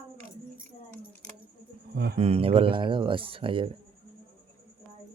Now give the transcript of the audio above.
এবার লাগা দাও, বাস হয়ে যাবে।